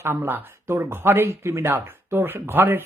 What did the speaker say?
সামলা, তোর ঘরেই ক্রিমিনাল, তোর ঘরের।